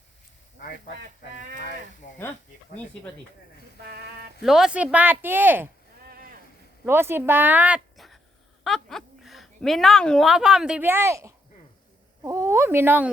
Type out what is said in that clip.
ไอ้ปัดกันไอ้มอง ฮะ20 นาที โล10 บาทจี โล10 บาท มีน่องหัวพร้อมติพี่ไอ้ โอ้มีน่อง